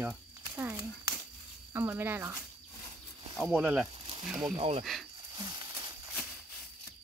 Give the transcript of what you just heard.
ใช่ เอาหมดไม่ได้เหรอ เอาหมดเลยแหละ เอาหมดเอาเลย